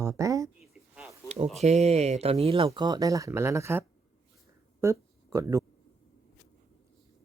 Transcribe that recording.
อแป๊บ โอเค ตอนนี้เราก็ได้รหัสมาแล้วนะครับ ปึ๊บ กดดู